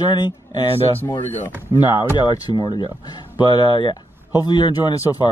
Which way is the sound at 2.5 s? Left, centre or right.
Right.